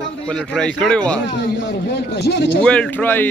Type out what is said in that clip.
خپل ټرای کړی و، ویل ټرای.